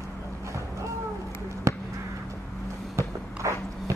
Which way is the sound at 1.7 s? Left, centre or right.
Right.